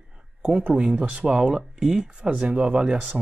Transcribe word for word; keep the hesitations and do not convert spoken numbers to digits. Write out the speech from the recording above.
concluindo a sua aula e fazendo a avaliação.